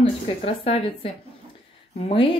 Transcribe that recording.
Красавицы Мэри.